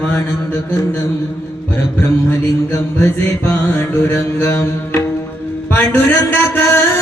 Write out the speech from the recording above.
आनंदकंदम परब्रह्मलिंगम भजे पांडुरंगम. पांडुरंगा.